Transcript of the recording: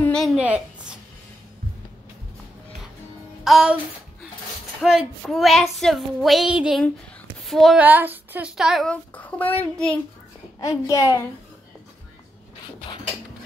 Minutes of progressive waiting for us to start recording again.